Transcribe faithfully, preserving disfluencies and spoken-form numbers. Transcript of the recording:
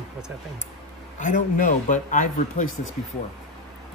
What's that thing? I don't know, but I've replaced this before.